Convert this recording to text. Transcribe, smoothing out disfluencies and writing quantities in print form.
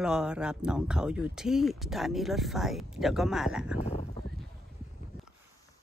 รอรับน้องเขาอยู่ที่สถานีรถไฟ เดี๋ยวก็มาละ